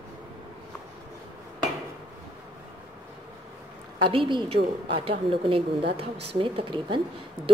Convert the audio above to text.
अभी भी जो आटा हम लोगों ने गूंदा था उसमें तकरीबन 2